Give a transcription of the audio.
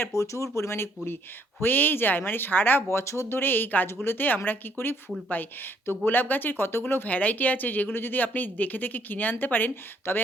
আর প্রচুর পরিমাণে কুড়ি হয়েই যায়, মানে সারা বছর ধরে এই গাছগুলোতে আমরা কি করি, ফুল পাই। তো গোলাপ গাছের কতগুলো ভ্যারাইটি আছে যেগুলো যদি আপনি দেখে দেখে কিনে আনতে পারেন তবে।